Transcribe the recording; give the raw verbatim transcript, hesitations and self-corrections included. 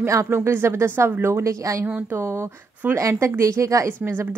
मैं आप लोगों के लिए ज़बरदस्त सा व्लॉग लेके आई हूँ, तो फुल एंड तक देखिएगा। इसमें ज़बरदस्त।